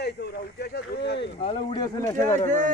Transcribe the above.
তাহলে উড়ে চলে।